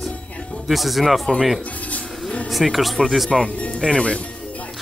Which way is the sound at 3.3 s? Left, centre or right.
Left.